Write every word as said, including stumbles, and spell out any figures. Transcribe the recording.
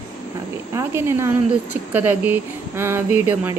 ಹಾಗೆ ಹಾಗೆಯೇ ನಾನೊಂದು ಚಿಕ್ಕದಾಗಿ ವೀಡಿಯೋ ಮಾಡಿ.